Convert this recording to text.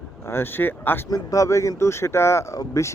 সে আকস্মিকভাবে কিন্তু সেটা বেশি।